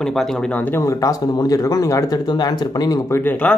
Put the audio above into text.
பண்ணி பார்த்தீங்க அப்படின்னா வந்துட்டு உங்களுக்கு டாஸ்க் வந்து முடிஞ்சிட்டு இருக்கும். நீங்கள் அடுத்தடுத்து வந்து ஆன்சர் பண்ணி நீங்கள் போயிட்டே இருக்கலாம்.